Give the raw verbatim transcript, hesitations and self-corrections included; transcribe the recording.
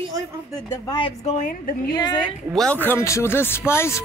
Of the, the vibes going, the music. Welcome to the Spice.